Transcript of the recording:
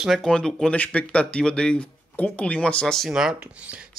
Né? Quando a expectativa dele concluir um assassinato.